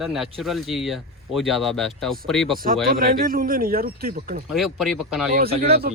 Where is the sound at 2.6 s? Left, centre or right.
Right.